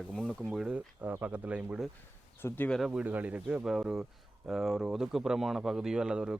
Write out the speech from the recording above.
முன்னுக்கும் வீடு, பக்கத்துலேயும் வீடு, சுற்றி வர வீடுகள் இருக்குது. இப்போ ஒரு ஒதுக்குப்புறமான பகுதியோ அல்லது ஒரு